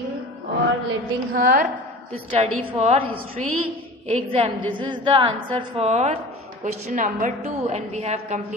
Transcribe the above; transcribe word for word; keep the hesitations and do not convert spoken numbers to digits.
Or letting her to study for history exam. This is the answer for question number two, and we have completed.